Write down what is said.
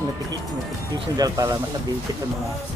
Notification bell para mas update sa mga